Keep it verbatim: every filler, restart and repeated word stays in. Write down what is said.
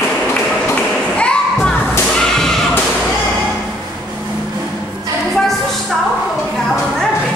Epa! Não vai assustar o galo, né?